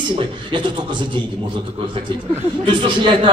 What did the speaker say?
Это только за деньги можно такое хотеть. То есть то, что я это